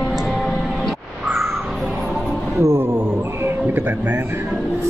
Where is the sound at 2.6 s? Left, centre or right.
Right.